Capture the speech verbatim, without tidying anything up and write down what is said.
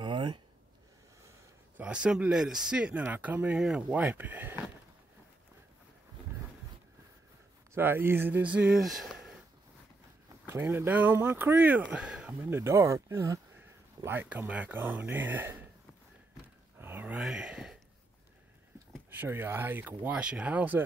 All right. So I simply let it sit and then I come in here and wipe it. So how easy this is. Clean it down my crib. I'm in the dark. Yeah. Light come back on then. All right. Show y'all how you can wash your house at.